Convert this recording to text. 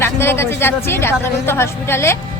ডাক্তারের কাছে যাচ্ছি, ডাক্তার বলতে হসপিটালে।